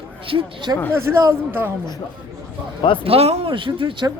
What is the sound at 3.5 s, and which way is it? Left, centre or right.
Speech, right.